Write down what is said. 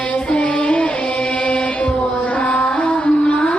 เสตุธัมมั